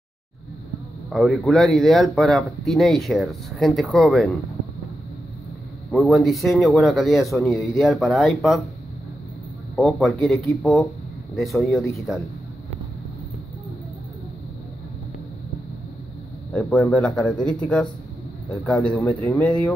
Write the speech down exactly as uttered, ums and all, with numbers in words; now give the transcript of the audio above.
Auricular ideal para teenagers, gente joven. Muy buen diseño, buena calidad de sonido. Ideal para iPad o cualquier equipo de sonido digital. Ahí pueden ver las características. El cable es de un metro y medio.